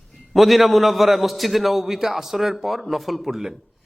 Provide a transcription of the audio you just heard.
Medina Munawwara মসজিদে নববীতে আসরের পর নফল পড়লেন।